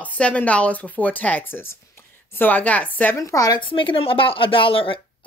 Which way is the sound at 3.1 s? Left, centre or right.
Left.